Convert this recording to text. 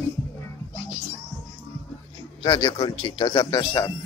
Radio Conchita, zapraszamy.